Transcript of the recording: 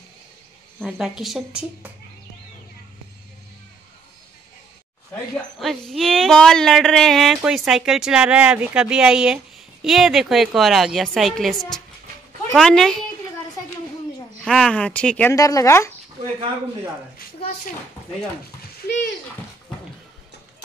और बाकी सब ठीक। और ये बॉल लड़ रहे हैं, कोई साइकिल चला रहा है, अभी कभी आई है। ये देखो एक और आ गया साइकिलिस्ट। कौन है? हाँ हाँ ठीक है, अंदर लगा। कहाँ घूमने जा रहा है? नहीं जाना। प्लीज।